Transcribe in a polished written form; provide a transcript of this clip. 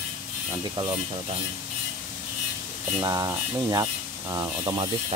Nanti kalau misalkan kena minyak, otomatis.